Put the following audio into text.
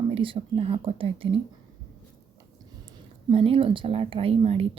ಕೊತ್ತಂಬರಿ ಸೊಪ್ಪನ್ನ ಹಾಕೋತಾ ಇದ್ದೀನಿ. ಮನೇಲಿ ಒಂದು ಸಲ ಟ್ರೈ ಮಾಡಿ.